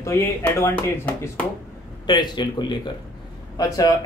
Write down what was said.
तो ये एडवांटेज है किसको, टेरेस्ट्रियल को लेकर। अच्छा,